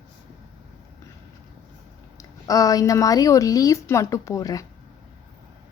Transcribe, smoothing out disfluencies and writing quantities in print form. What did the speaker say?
இந்த மாதிரி ஒரு லீஃப் மட்டும் போடுறேன்.